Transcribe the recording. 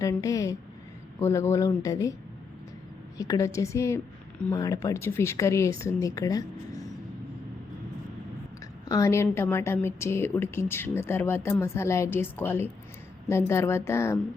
అంటే గోలగోల ఉంటుంది. ఇక్కడ వచ్చేసి మా ఆడపడుచు ఫిష్ కర్రీ చేస్తుంది. ఇక్కడ ఆనియన్, టమాటా, మిర్చి ఉడికించిన తర్వాత మసాలా యాడ్ చేసుకోవాలి. దాని తర్వాత.